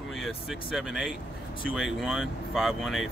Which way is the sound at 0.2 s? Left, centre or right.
Centre.